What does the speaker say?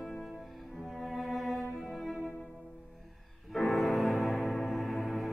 (no speech)